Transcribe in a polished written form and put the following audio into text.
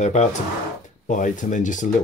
They're about to bite, and then just a little